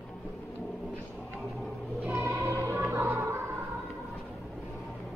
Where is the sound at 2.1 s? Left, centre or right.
Right.